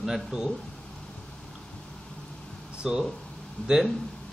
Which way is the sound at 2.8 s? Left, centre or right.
Centre.